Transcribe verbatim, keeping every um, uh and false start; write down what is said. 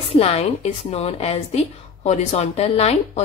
This line is known as the horizontal line.